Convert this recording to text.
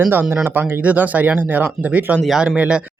வந்து நினைப்பாங்க, இதுதான் சரியான நேரம், இந்த வீட்டில் வந்து யாருமே இல்லை.